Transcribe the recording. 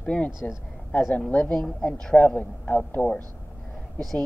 Experiences as I'm living and traveling outdoors. You see,